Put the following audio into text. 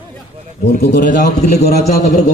ବଲକୁ କରେଇ ଯାଉଥିଲେ ଗୋରାଚାନ୍ଦ।